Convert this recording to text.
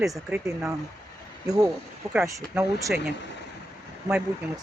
Закритий на його покращують, на улучшення в майбутньому.